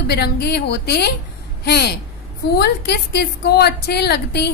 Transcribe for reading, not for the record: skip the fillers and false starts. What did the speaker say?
बिरंगे होते हैं। फूल किस किस को अच्छे लगते